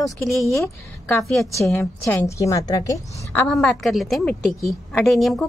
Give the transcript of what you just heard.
उसके लिए ये काफ़ी अच्छे हैं 6 इंच की मात्रा के। अब हम बात कर लेते हैं मिट्टी की। अडेनियम को